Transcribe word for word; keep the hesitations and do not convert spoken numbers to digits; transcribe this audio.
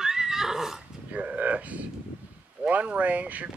Yes. One rein should